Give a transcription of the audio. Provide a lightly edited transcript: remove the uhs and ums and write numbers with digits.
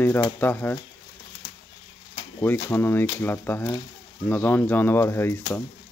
नहीं रहता है, कोई खाना नहीं खिलाता है, नादान जानवर है ये सब।